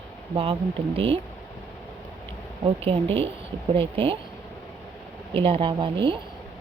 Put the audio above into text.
బాగుంటుంది. ఓకే అండి, ఇప్పుడైతే ఇలా రావాలి.